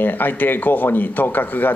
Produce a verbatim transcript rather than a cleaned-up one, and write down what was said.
相手候補に当確が。